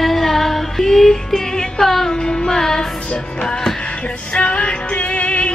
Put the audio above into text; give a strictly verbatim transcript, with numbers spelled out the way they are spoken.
Lang, hindi pang umasa pa sa ating.